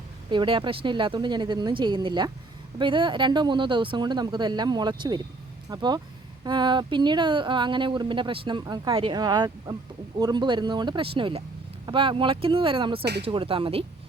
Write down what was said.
അപ്പോൾ ഇവിടെ ആ പ്രശ്നം ഇല്ലാത്തതുകൊണ്ട് ഞാനിതൊന്നും ചെയ്യുന്നില്ല. അപ്പോൾ ഇത് 2-3 ദിവസം കൊണ്ട് നമുക്കിതെല്ലാം മുളച്ച് വരും. അപ്പോൾ പിന്നീട് അങ്ങനെ ഉറുമ്പിന്റെ പ്രശ്നം ഉറുമ്പ് വരുന്നതുകൊണ്ട് പ്രശ്നമില്ല. അപ്പോൾ മുളയ്ക്കുന്നത് വരെ നമ്മൾ ശ്രദ്ധിച്ചു കൊടുത്താൽ മതി.